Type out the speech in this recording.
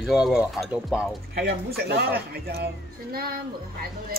咗喎，鞋到爆。係啊，唔好食啦，鞋就。算啦，沒鞋到你。